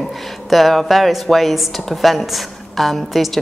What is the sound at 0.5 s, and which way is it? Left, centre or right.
A woman's voice, centre.